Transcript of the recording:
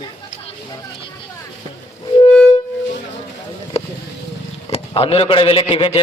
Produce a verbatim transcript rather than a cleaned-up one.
అందరూ కూడా వెళ్ళి టిఫిన్.